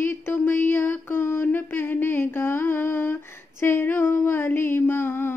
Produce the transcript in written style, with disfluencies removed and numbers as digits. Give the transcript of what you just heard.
तो मैया कौन पहनेगा शेरों वाली माँ।